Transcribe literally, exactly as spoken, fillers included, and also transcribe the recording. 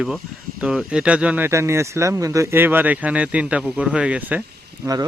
তো এটার জন্য এটা নিয়েছিলাম, কিন্তু এইবার এখানে তিনটা পুকুর হয়ে গেছে আরও।